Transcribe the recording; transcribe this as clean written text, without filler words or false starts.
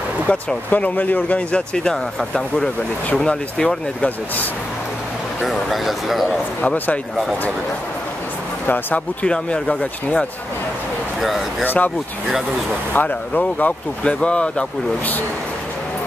უკაცრავად, თქვენ რომელი ორგანიზაციიდან ხართ დამკვირვებელი? ჟურნალისტი ვარ ნეტგაზეთის. ჩვენ ორგანიზაციიდან არა ვარ. აბა საიდან ხართ? დაყოფლებიდან. და საბუთი რამე არ გაგაჩნიათ? საბუთი. პირადობის მოთხოვნა. არა, რო გაქვთ უფლება დაკვირვების.